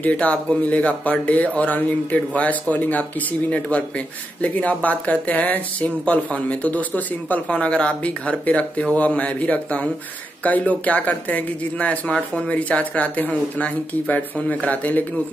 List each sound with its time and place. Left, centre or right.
0.0 s speech: left